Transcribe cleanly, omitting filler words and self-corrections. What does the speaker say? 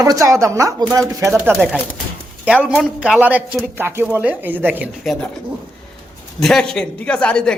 তারপর চাওয়া দাম না বন্ধুরা, আমি একটু ফেদারটা দেখাই। Almond colour actually কাকে বলে, এই যে দেখেন ফেদার দেখেন, ঠিক আছে। আরে দেখেন।